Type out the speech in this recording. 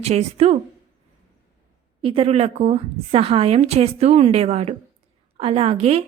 చేస్తూ ఇతరులకు సహాయం చేస్తూ ఉండేవాడు. అలాగే.